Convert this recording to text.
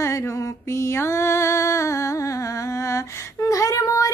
पिया। घर मोर।